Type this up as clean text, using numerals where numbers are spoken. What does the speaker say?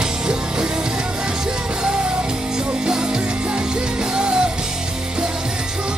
I feel irrational, so confrontational.